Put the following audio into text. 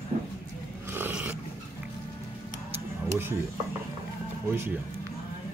あ、美味しいよ。美味しいよ。